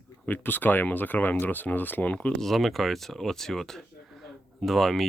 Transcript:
Відпускаємо, закриваємо дросельну заслонку, замикаються оці от два.